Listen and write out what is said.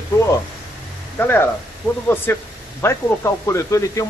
Galera, quando você vai colocar o coletor, ele tem